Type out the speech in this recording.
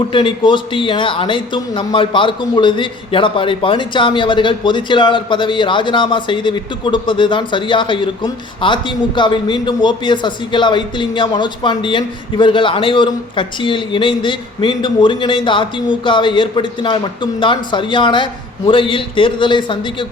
கூட்டணி கோஷ்டி என அனைத்தும் நம்மால் பார்க்கும் பொழுது எடப்பாடி பழனிசாமி அவர்கள் பொதுச் செயலாளர் பதவியை ராஜினாமா செய்து விட்டுக் கொடுப்பது தான் சரியாக இருக்கும். அதிமுகவில் மீண்டும் ஓபிஎஸ், சசிகலா, வைத்திலிங்கம், மனோஜ் பாண்டியன் இவர்கள் அனைவரும் கட்சியில் இணைந்து மீண்டும் ஒருங்கிணைந்த அதிமுகவை ஏற்படுத்தினால் மட்டும்தான் சரியான முறையில் தேர்தலை சந்திக்க.